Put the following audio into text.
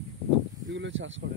এগুলো চাষ করে।